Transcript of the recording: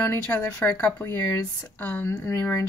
Known each other for a couple years, and we were in